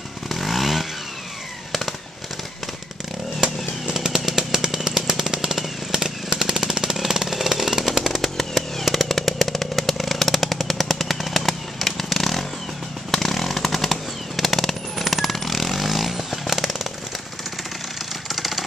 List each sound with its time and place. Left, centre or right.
0.3 s chainsaw: centre
3.9 s chainsaw: centre
4.6 s a sound: centre
8.4 s chainsaw: centre
18.3 s vehicle: centre